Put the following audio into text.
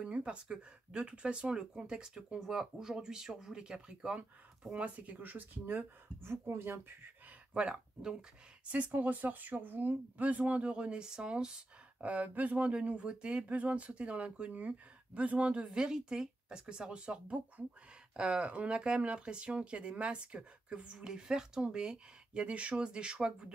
Parce que de toute façon, le contexte qu'on voit aujourd'hui sur vous, les Capricornes, pour moi, c'est quelque chose qui ne vous convient plus. Voilà, donc c'est ce qu'on ressort sur vous. Besoin de renaissance, besoin de nouveauté, besoin de sauter dans l'inconnu, besoin de vérité, parce que ça ressort beaucoup. On a quand même l'impression qu'il y a des masques que vous voulez faire tomber, il y a des choses, des choix que vous